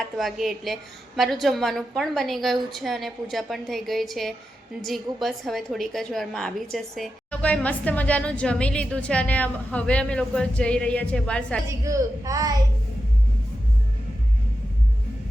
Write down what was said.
7 વાગે એટલે મારું જમવાનું પણ બની ગયું છે અને પૂજા પણ થઈ ગઈ છે. જીગુ બસ હવે થોડીક જ વારમાં આવી જશે. લોકોએ મસ્ત મજાનું જમી લીધું છે અને હવે અમે લોકો જઈ રહ્યા છે બહાર. જીગુ, હાય.